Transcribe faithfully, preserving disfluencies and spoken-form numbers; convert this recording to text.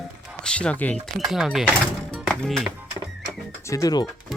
확실하게 탱탱하게 문이 제대로.